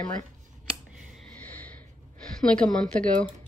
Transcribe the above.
Like a month ago.